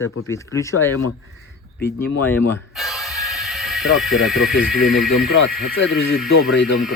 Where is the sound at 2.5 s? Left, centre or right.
Centre.